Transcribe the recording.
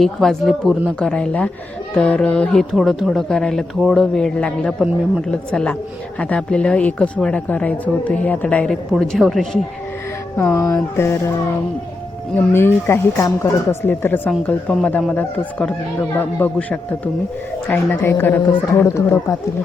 1 वाजले पूर्ण करायला. तर हे थोडं थोडं करायला थोडं वेळ लागलं, पण मी म्हटलं चला, आता आपल्याला एकच वडा करायचं होतं, हे आता डायरेक्ट पुढच्या वर्षी. तर मी काही काम करत असले तर संकल्प मधामधातच करत बघू शकता तुम्ही, काही ना काही करतच थोडं थोडं पातेलं.